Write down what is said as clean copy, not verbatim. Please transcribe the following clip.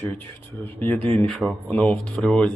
Це єдине, що воно в привозі.